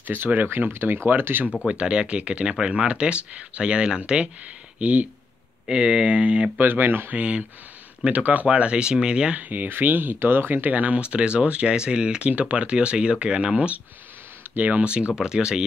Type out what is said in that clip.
Estuve recogiendo un poquito mi cuarto, hice un poco de tarea que tenía para el martes, o sea, ya adelanté. Y pues bueno, me tocaba jugar a las 6:30, fin y todo, gente, ganamos 3-2, ya es el quinto partido seguido que ganamos. Ya llevamos 5 partidos seguidos.